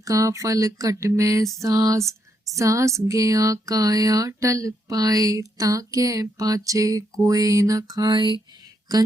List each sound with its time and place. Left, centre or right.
0.0 s speech: right